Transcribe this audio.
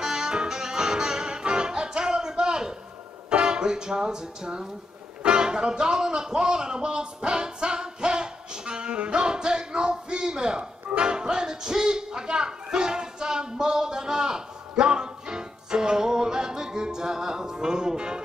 And tell everybody, Ray Charles in town. Got a dollar and a quarter and I want pants and cash. Don't take no female. Plenty cheap. I got 50 times more than I gonna keep. So let the good times roll.